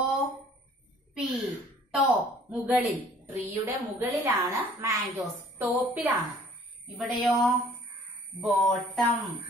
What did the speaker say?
P, top, മുകളിൽ. ട്രീയുടെ മുകളിലാണ് മാംഗോസ്, ടോപ്പിലാണ്. ഇവിടെയോ ബോട്ടം.